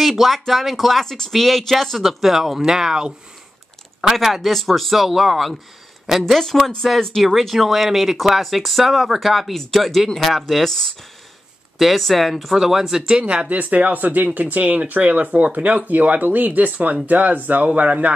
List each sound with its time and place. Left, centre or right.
0.0 s speech: centre
6.3 s speech: centre
13.0 s speech: centre